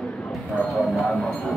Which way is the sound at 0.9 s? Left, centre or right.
Centre.